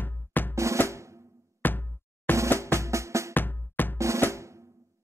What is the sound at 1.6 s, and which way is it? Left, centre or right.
Music, left.